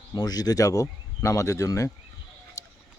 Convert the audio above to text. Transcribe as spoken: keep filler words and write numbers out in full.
মসজিদে যাব নামাজের জন্যে।